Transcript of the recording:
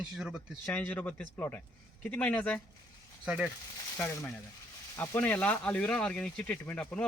032. 86032 plot आहे. किती महिन्याचा आहे? 8.5. 8.5 महिन्याचा आहे. आपण याला अल्विरॉन ऑर्गॅनिकची ट्रीटमेंट आपण.